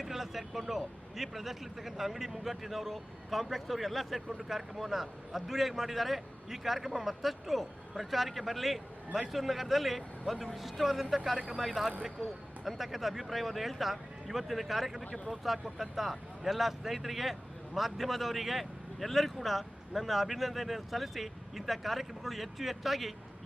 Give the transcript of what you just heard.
ಎಲ್ಲ ಸೇರಿಕೊಂಡು ಈ ಪ್ರದೇಶದಲ್ಲಿರ್ತಕ್ಕಂಥ ಅಂಗಡಿ ಮುಂಗಟ್ಟಿನವರು, ಕಾಂಪ್ಲೆಕ್ಸ್ ಅವರು ಎಲ್ಲ ಸೇರಿಕೊಂಡು ಕಾರ್ಯಕ್ರಮವನ್ನು ಅದ್ದೂರಿಯಾಗಿ ಮಾಡಿದ್ದಾರೆ. ಈ ಕಾರ್ಯಕ್ರಮ ಮತ್ತಷ್ಟು ಪ್ರಚಾರಕ್ಕೆ ಬರಲಿ. ಮೈಸೂರು ನಗರದಲ್ಲಿ ಒಂದು ವಿಶಿಷ್ಟವಾದಂಥ ಕಾರ್ಯಕ್ರಮ ಇದಾಗಬೇಕು ಅಂತಕ್ಕಂಥ ಅಭಿಪ್ರಾಯವನ್ನು ಹೇಳ್ತಾ, ಇವತ್ತಿನ ಕಾರ್ಯಕ್ರಮಕ್ಕೆ ಪ್ರೋತ್ಸಾಹ ಕೊಟ್ಟಂಥ ಎಲ್ಲ ಸ್ನೇಹಿತರಿಗೆ, ಮಾಧ್ಯಮದವರಿಗೆ, ಎಲ್ಲರಿಗೂ ಕೂಡ ನನ್ನ ಅಭಿನಂದನೆ ಸಲ್ಲಿಸಿ, ಇಂಥ ಕಾರ್ಯಕ್ರಮಗಳು ಹೆಚ್ಚು ಹೆಚ್ಚಾಗಿ.